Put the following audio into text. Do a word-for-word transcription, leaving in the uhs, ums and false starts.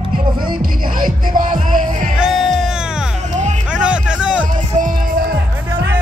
このフェイキーに入ってます。 Yeah! I know, I know. 最高です。